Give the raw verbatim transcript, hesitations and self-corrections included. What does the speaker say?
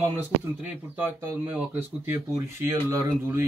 M-am născut între iepuri, tatăl meu a crescut iepuri și el la rândul lui.